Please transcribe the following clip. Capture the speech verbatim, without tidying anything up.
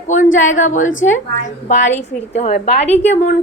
কোন জায়গা বলছে? বাড়ি ফিরতে হবে। বাড়িকে মন।